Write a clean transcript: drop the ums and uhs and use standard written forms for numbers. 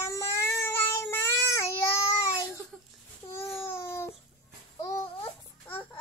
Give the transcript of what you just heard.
Malay, malay.